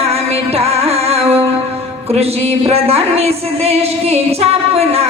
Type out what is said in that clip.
मिटाओ, कृषि प्रधान इस देश की छापना।